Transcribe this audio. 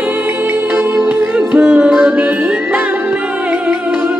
Vừa biết đam mê.